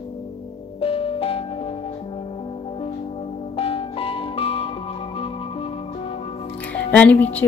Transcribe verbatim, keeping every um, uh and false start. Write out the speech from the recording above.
Rani Victoria.